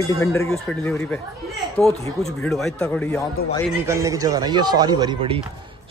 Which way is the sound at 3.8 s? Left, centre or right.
Centre.